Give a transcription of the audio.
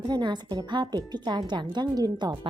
พัฒนาศักยภาพเด็กพิการอย่างยั่งยืนต่อไป